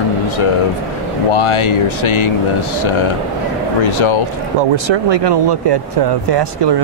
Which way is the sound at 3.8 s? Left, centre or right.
Left.